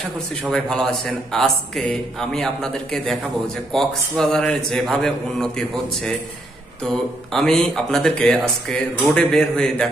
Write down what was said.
আশা করছি সবাই ভালো আছেন। আজকে আমি আপনাদেরকে দেখাবো যে কক্সবাজারের যেভাবে উন্নতি হচ্ছে, তো আমি আপনাদেরকে আজকে রোডে বের হয়ে।